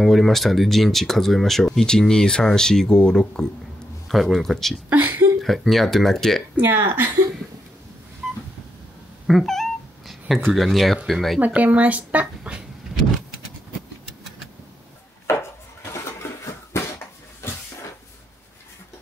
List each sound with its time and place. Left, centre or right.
0.0 s speech: centre
4.8 s speech: right
5.4 s speech: centre
6.6 s speech: right
8.2 s a sound: centre
9.3 s cat: centre
10.5 s speech: centre
11.3 s speech: centre
15.2 s chopping: left
16.0 s a sound: left